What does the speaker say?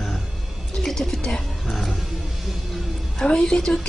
Get up there. How are you get?